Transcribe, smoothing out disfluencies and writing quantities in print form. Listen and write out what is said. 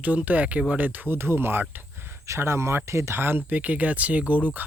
পর্যন্ত একেবারে ধুধু মাঠ, সারা মাঠে ধান পেকে গেছে, গরু।